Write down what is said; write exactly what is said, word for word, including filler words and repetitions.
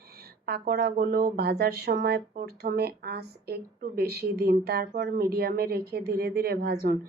পাকোড়াগুলো ভাজার সময় প্রথমে আঁচ একটু বেশি দিন, তারপর মিডিয়ামে রেখে ধীরে ধীরে ভাজুন।